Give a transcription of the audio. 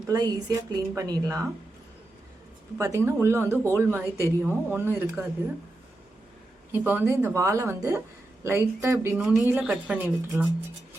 சிம்பிளாக ஈஸியாக க்ளீன் பண்ணிடலாம். இப்போ பார்த்திங்கன்னா உள்ளே வந்து ஹோல் மாதிரி தெரியும், ஒன்றும் இருக்காது. இப்போ வந்து இந்த வாலை வந்து லைட்டாக இப்படி நுனியில் கட் பண்ணி விட்டுடலாம்.